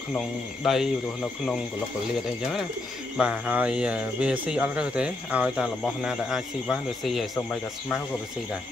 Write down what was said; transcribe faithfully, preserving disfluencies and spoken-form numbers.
ក្នុងដីរស់នៅក្នុងកលុកកលៀតអីចឹងណាបាទហើយវាស៊ីអត់រើសទេឲ្យតែរបស់ណាដែលអាចស៊ីបានវាស៊ីហើយសូម្បីតែស្មៅក៏វាស៊ីដែរ។